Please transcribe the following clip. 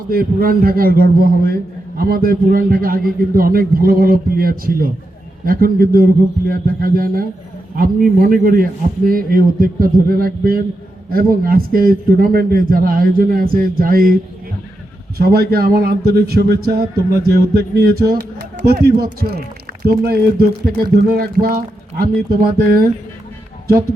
আমাদের পুরান ঢাকার গর্ব হবে। আমাদের পুরান ঢাকা আগে কিন্তু অনেক ভালো ভালো প্লেয়ার ছিল, এখন কিন্তু ওরকম প্লেয়ার দেখা যায় না। আমি মনে করি আপনি এই উদ্যোগটা ধরে রাখবেন এবং আজকে এই টুর্নামেন্টে যারা আয়োজনে আছে, যাই সবাইকে আমার আন্তরিক শুভেচ্ছা। তোমরা যে উদ্যোগ নিয়েছো, প্রতি বছর তোমরা এই উদ্যোগটাকে ধরে রাখবা। আমি তোমাদের যত।